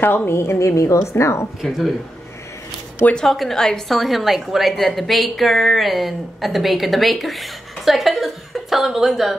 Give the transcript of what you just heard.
Tell me and the amigos now. Can't tell you. We're talking, I was telling him like what I did at the baker and at the baker. So I kept telling Belinda.